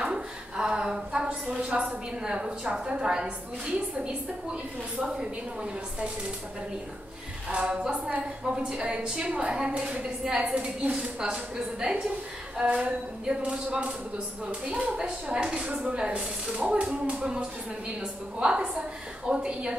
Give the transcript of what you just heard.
Також свого часу він вивчав театральні студії, славістику і філософію у Вільному університеті міста Берліна. Власне, мабуть, чим Генрік відрізняється від інших наших резидентів, я думаю, що вам це буде особливо приємно, те, що Генрік розмовляє російською мовою, тому ви можете з ним вільно спілкуватися. От, і я